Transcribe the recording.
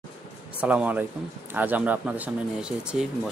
আসসালামু আলাইকুম। আজ আমরা আপনাদের সামনে নিয়ে এসেছি।